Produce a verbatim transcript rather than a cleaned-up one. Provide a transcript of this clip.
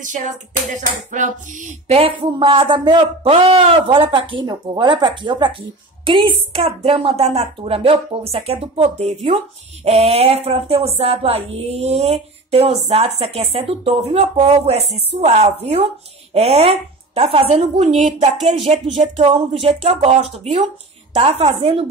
Cheirosa que tem deixado Fran perfumada, meu povo. Olha pra aqui, meu povo, olha pra aqui, olha pra aqui. Crisca Drama da Natura, meu povo, isso aqui é do poder, viu? É, Fran tem usado aí, tem usado, isso aqui é sedutor, viu, meu povo? É sensual, viu? É, tá fazendo bonito, daquele jeito, do jeito que eu amo, do jeito que eu gosto, viu? Tá fazendo